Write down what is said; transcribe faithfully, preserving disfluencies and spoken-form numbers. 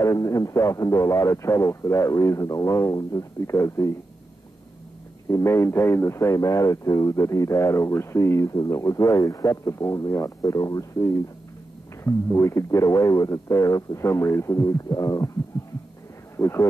Himself into a lot of trouble for that reason alone, just because he he maintained the same attitude that he'd had overseas and that was very acceptable in the outfit overseas. Mm-hmm. We could get away with it there for some reason. We, uh, we could.